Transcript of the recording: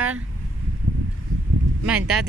Mai da.